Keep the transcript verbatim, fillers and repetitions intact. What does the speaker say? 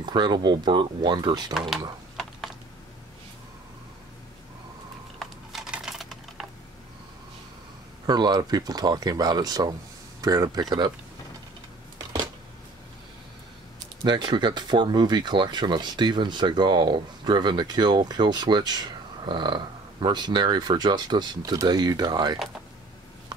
Incredible Burt Wonderstone. Heard a lot of people talking about it, so figured I'd pick it up. Next, we got the four-movie collection of Steven Seagal, Driven to Kill, Kill Switch, uh, Mercenary for Justice, and Today You Die.